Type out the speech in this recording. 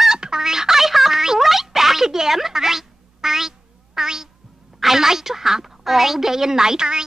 I hop right back again. I like to hop all day and night.